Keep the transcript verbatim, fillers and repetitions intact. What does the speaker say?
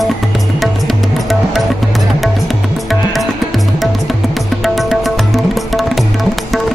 (no speech)